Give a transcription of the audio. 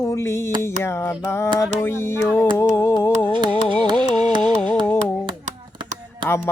ভুলিয়া না রইও।